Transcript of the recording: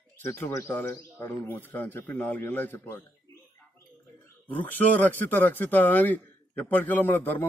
చెట్లు పెట్టాలి, అడవులు మోచక అని చెప్పి 4 ఏళ్ళ చెప్పేవాడు. వృక్షో రక్షిత రక్షిత అని ఎప్పటికల్లా మన ధర్మం.